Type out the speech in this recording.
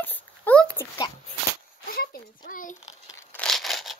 I love Tic Tacs. What happens? Why?